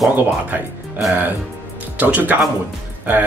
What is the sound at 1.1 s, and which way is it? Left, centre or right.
Speech, right.